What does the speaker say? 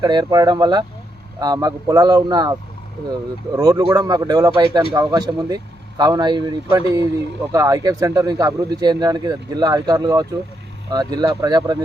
ఇక్కడ ఏర్పడడం వల్ల మాకు పొలాల్లో ఉన్న రోడ్లు కూడా మాకు డెవలప్ అయ్యడానికి అవకాశం ఉంది. కావున ఇటువంటి ఒక ఐకేపీ సెంటర్ ఇంకా అభివృద్ధి చేయడానికి జిల్లా అధికారులు కావచ్చు, జిల్లా ప్రజాప్రతినిధులు.